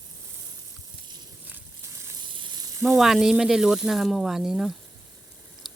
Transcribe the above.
เมื่อวานนี้ไม่ได้ลดนะคะ เมื่อวานนี้เนาะ